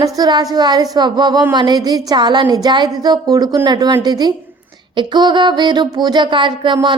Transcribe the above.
ధనుస్సు రాశి వారి స్వభావం అనేది చాలా నిజాయితీతో కూడుకున్నటువంటిది. ఎక్కువగా వీరు పూజా కార్యక్రమాలు.